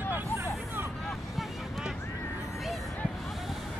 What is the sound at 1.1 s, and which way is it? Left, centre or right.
Boat, centre.